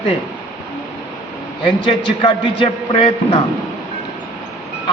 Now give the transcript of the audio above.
यांचे चिकाटीचे प्रयत्न.